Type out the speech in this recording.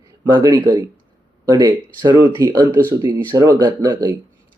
માગણી કરી અને શરૂથી અંત સુધીની સર્વ ઘટના કહી.